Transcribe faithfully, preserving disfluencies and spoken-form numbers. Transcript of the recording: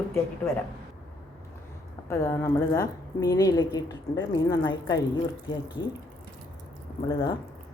വൃത്തിയാക്കിയിട്ട് വരാം. അപ്പോൾ ഇതാ നമ്മളിതാ മീനിലേക്ക് ഇട്ടിട്ടുണ്ട്. മീൻ നന്നായി കഴുകി വൃത്തിയാക്കി നമ്മളിതാ.